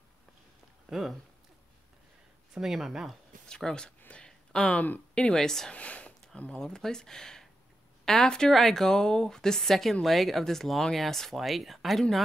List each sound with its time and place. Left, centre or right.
0.8 s a sound: centre
2.5 s speech: centre
3.4 s speech: left
4.1 s a sound: left
5.1 s a woman's voice: centre
5.7 s speech: left
6.6 s a woman's voice: centre